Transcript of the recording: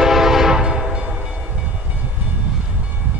(no speech)